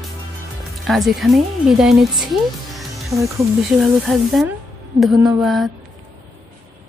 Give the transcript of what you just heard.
আজ এখানেই বিদায় নিচ্ছি। সবাই খুব বেশি ভালো থাকবেন। ধন্যবাদ।